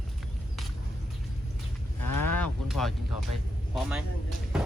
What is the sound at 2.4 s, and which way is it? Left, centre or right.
Music, centre.